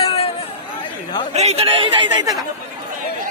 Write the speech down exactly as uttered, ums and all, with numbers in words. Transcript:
अरे इकडे, इथं, इथं, इथं.